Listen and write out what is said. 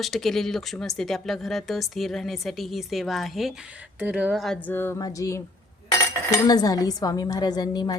कष्ट केलेली लक्ष्मी असते, ते आपल्या घरात स्थिर राहण्यासाठी ही सेवा आहे. तर आज माझी पूर्ण झाली. स्वामी महाराजांनी.